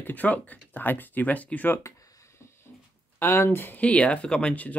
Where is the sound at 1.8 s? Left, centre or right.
Left.